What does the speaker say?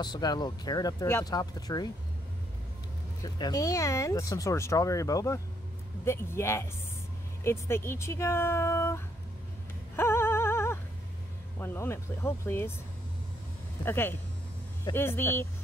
Also got a little carrot up there at the top of the tree. And that's some sort of strawberry boba? Yes. It's the Ichigo. One moment, please. Hold, please. Okay. It is the